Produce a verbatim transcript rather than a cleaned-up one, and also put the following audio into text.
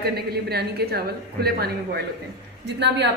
करने के लिए बिरयानी के चावल खुले पानी में बॉयल होते हैं। जितना भी आप।